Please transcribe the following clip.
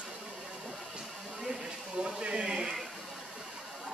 יש פה עוד.